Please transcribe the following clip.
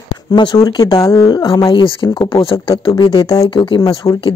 मसूर की दाल हमारी स्किन को पोषक तत्व भी देता है, क्योंकि मसूर की।